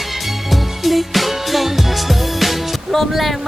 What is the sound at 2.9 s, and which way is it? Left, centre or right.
Speech, centre.